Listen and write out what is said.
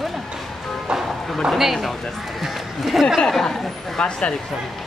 आपका बर्थडे नहीं। 10 तारीख, 5 तारीख, सॉरी।